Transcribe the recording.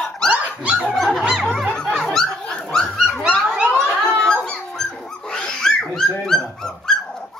Não, não. Deixei não, pô.